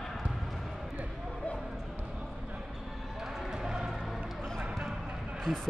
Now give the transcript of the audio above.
P4.